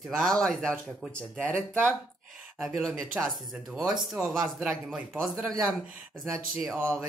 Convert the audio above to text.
Festivala, izdavačka kuća Dereta. Bilo mi je čast i zadovoljstvo. Vas, dragi moji, pozdravljam. Znači,